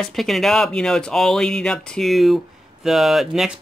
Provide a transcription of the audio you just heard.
Picking it up, you know, it's all leading up to the next.